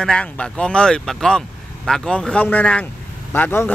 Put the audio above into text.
Ăn bà con ơi, bà con không nên ăn, bà con.